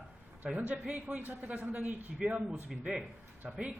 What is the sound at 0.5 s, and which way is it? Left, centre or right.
A man's voice, right.